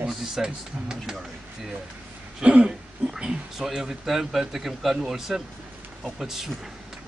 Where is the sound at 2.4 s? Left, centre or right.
Right.